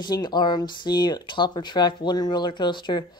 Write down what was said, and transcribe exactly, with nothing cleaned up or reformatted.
R M C Topper Track wooden roller coaster.